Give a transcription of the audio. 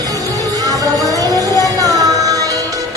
ปรบมือให้เพื่อนๆหน่อย